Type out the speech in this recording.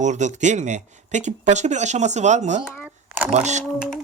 Yoğurduk değil mi? Peki başka bir aşaması var mı?